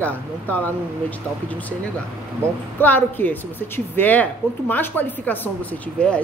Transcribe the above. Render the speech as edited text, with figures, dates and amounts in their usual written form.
Não tá lá no edital pedindo CNH, tá bom? Claro que se você tiver, quanto mais qualificação você tiver,